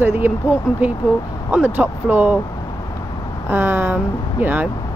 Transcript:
So the important people on the top floor, you know.